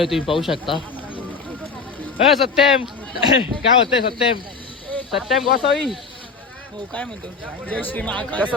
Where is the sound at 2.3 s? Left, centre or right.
Centre.